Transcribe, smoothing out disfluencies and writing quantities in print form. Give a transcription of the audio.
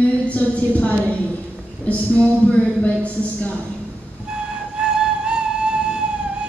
Birds of Te Parahi, a small bird wakes the sky.